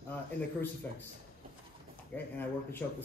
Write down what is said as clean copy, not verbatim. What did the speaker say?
In the crucifix. Okay, and I work the choke the